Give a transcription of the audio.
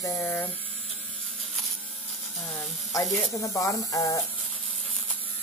There. I do it from the bottom up.